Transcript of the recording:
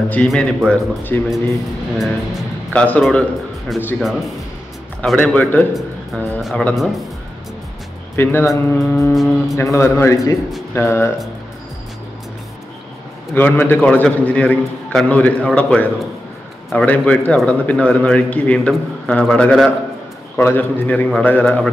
ചീമേനി പോയായിരുന്നു. ചീമേനി കാസർഗോഡ് ഡിസ്ട്രിക്റ്റാണ്. അവിടെയും പോയിട്ട് അവിടെ നിന്ന് പിന്നെ ഞങ്ങൾ വരുന്ന വഴിക്ക് Government College of Engineering Kannur അവിടെ പോയായിരുന്നു. അവിടെയും പോയിട്ട് അവിടെ നിന്ന് പിന്നെ വരുന്ന വഴിക്ക് വീണ്ടും Vadakara College of Engineering Vadakara അവിടെ.